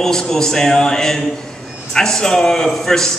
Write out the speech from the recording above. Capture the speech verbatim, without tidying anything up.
Old school sound, and I saw first.